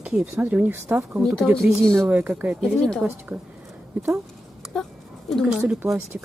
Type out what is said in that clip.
Посмотри, у них вставка вот тут идет резиновая какая-то. Не резиновая, пластиковая. Металл? Да. Мне кажется, или пластик.